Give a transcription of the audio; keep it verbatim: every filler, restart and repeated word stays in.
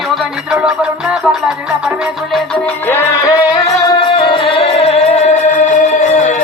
యోగ నిద్ర లోపలున్న పర్ల జిల్లా పరమేశ్వరుడు లేచనే.